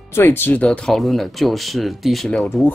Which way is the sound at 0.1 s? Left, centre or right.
Left.